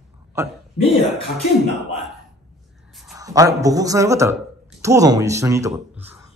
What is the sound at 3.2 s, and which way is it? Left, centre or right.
A woman's voice, centre.